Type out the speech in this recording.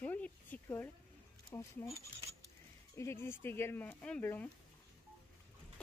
Joli petit col, franchement. Il existe également en blanc.